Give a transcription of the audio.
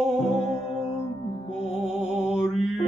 Maria.